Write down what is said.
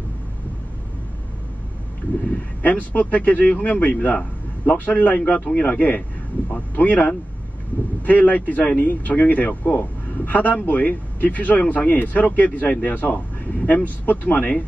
M 스포츠 패키지 후면부입니다. 럭셔리 라인과 동일하게 동일한 taillight 디자인이 적용이 되었고 하단부의 디퓨저 형상이 새롭게 디자인되어서 M 스포츠만의